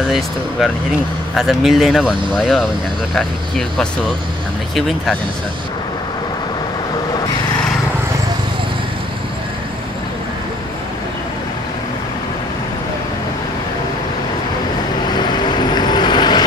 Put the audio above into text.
यस्तो गर्दाखेरि आज मिल्दैन भन्नुभयो। अब यहाँको ट्राफिक के कसो हो हामीलाई केही पनि थाहा छैन सर।